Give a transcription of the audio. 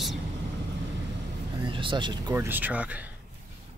I mean, it's just such a gorgeous truck.